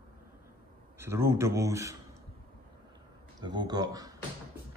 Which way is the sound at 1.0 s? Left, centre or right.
Centre.